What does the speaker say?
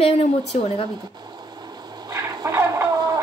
È un'emozione, capito? Mi sento.